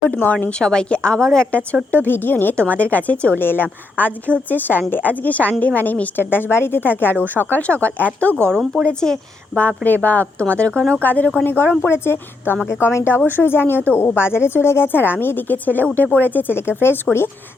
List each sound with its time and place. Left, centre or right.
0.1 s speech: left
0.6 s a woman's voice: centre
1.5 s speech: left
3.3 s speech: left
8.9 s a woman's voice: centre
9.6 s speech: left
11.0 s speech: left